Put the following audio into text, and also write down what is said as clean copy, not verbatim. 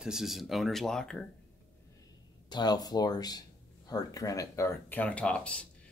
This is an owner's locker. Tile floors, hard granite or countertops.